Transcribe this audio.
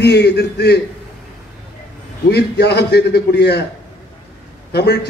எதிர்த்து உயிர் தியாகம் செய்திருக்கக்கூடிய தமிழ்.